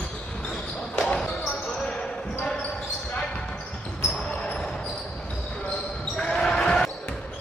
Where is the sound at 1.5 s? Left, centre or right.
Left.